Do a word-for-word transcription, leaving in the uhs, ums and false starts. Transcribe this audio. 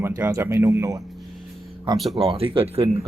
มันก็จะไม่นุ่มนวล ความสึกหรอที่เกิดขึ้น